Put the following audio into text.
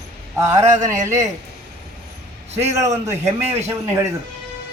ಆ ಆರಾಧನೆಯಲ್ಲಿ ಶ್ರೀಗಳ ಒಂದು ಹೆಮ್ಮೆಯ ವಿಷಯವನ್ನು ಹೇಳಿದರು.